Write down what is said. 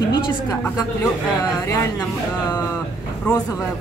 Химическое, а как реально розовое.